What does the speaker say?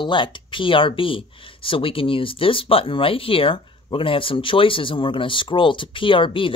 Select PRB. So we can use this button right here. We're going to have some choices and we're going to scroll to PRB.